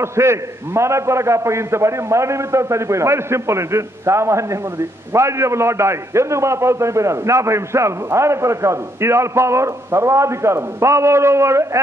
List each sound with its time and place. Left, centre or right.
0.0 s a man's voice: right